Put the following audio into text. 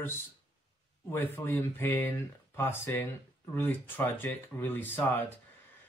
With Liam Payne passing, really tragic, really sad.